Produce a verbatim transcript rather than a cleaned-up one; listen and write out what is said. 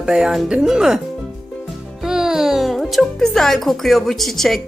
Beğendin mi? Hmm, çok güzel kokuyor bu çiçek.